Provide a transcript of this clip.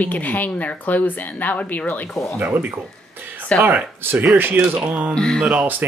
We could hang their clothes in. That would be really cool. That would be cool. So, all right. So here she is on the doll stand.